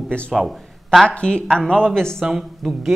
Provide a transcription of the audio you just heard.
Pessoal, tá aqui a nova versão do